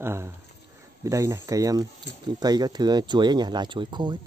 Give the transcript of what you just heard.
Bên đây này, cái cây các thứ chuối ấy nhỉ, lá chuối khô hết.